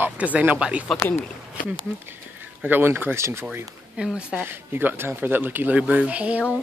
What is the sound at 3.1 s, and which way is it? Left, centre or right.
Speech, right.